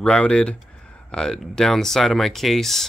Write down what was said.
Routed down the side of my case.